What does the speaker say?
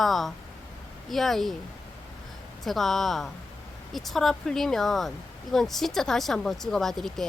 이 아이 제가 이 철화 풀리면 이건 진짜 다시 한번 찍어봐 드릴게요.